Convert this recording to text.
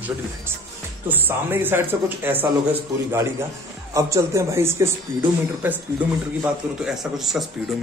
तो सामने की साइड से कुछ ऐसा लुक है इस पूरी गाड़ी का। अब चलते हैं भाई इसके स्पीडोमीटर पे। स्पीडोमीटर की बात करूं तो ऐसा कुछ इसका स्पीडोमीटर।